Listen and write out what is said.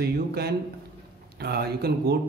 You can go.